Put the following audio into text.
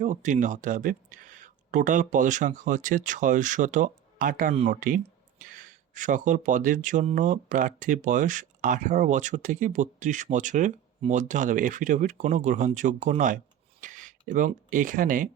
উত্তীর্ণ হতে হবে। টোটাল পদসংখ্যা হচ্ছে 658টি। সকল পদের জন্য প্রার্থীর বয়স 18 বছর থেকে 32 বছরের মধ্যে হতে হবে। এফিডেভিট কোনো গ্রহণযোগ্য নয়। এবং এখানে